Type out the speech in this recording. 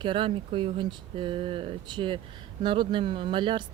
Керамікою чи народним малярством.